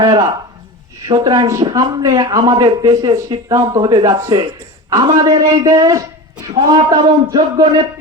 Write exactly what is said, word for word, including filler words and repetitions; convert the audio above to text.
সুতরাং সামনে আমাদের দেশের সিদ্ধান্ত হতে যাচ্ছে, আমাদের এই দেশ সৎ এবং যোগ্য নেতৃত্ব।